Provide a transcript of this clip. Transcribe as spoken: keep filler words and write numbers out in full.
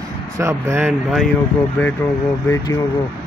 सब बहन भाइयों को, बेटों को, बेटियों को।